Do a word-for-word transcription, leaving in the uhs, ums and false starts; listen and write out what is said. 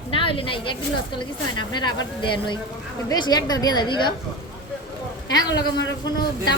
না হইলে নাই, একদিন লস করলে কিছু হয় না, আপনারা আবার তো দেন ওই বেশি একবার দিয়ে দেয় দিগা। হ্যাঁ, আমার কোনো দাম।